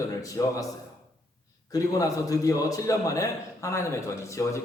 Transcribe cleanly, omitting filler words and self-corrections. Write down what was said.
지어갔어요. 그리고 나서 드디어 7년 만에 하나님의 전이 지어진.